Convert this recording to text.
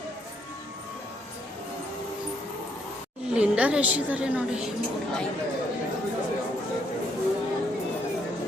ಇಲ್ಲಿಂದ ರಶ್ ಇದ್ದಾರೆ ನೋಡಿ, ಮೂರು ಲೈನ್.